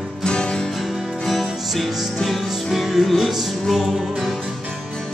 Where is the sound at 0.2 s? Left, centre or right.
Left.